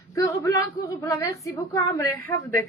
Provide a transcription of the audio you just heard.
Cœur blanc, cœur blanc, merci beaucoup عمري يحفظك.